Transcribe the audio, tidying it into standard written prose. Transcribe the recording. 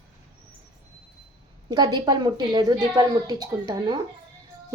ఇంకా దీపాలు ముట్టిలేదు, దీపాలు ముట్టించుకుంటాను.